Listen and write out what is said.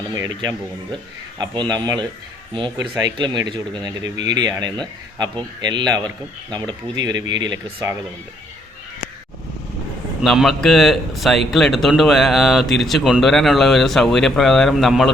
മേടിക്കാൻ പോകുന്നത്. അപ്പോൾ നമ്മൾ മോക്കൊരു സൈക്കിൾ മേടിച്ചു കൊടുക്കുന്നതിന്റെ ഒരു വീഡിയോ ആണിന്ന്. അപ്പം എല്ലാവർക്കും നമ്മുടെ പുതിയൊരു വീഡിയോയിലേക്ക് സ്വാഗതമുണ്ട്. നമുക്ക് സൈക്കിൾ എടുത്തുകൊണ്ട് തിരിച്ച് കൊണ്ടുവരാനുള്ള ഒരു സൗകര്യപ്രകാരം നമ്മൾ.